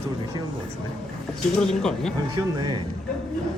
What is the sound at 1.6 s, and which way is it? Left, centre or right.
Speech, centre.